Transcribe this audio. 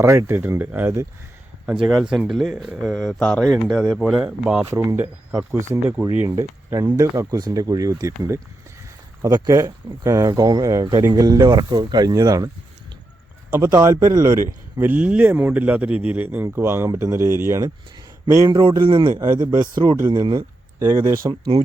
തറ ഇട്ടിട്ടുണ്ട്. അതായത് 5.25 സെൻറ്റിൽ തറയുണ്ട്. അതേപോലെ ബാത്റൂമിന്റെ കക്കൂസിന്റെ കുഴിയുണ്ട്. 2 കക്കൂസിന്റെ കുഴി കുത്തിയിട്ടുണ്ട്. അതൊക്കെ കരിങ്കല്ലിന്റെ വർക്ക് കഴിഞ്ഞതാണ്. അപ്പോൾ താല്പര്യമുള്ളവർ വലിയ എമൗണ്ട് ഇല്ലാത്ത രീതിയിൽ നിങ്ങൾക്ക് വാങ്ങാൻ പറ്റുന്നൊരു ഏരിയയാണ്. മെയിൻ റോഡിൽ നിന്ന്, അതായത് ബസ് റൂട്ടിൽ നിന്ന് ഏകദേശം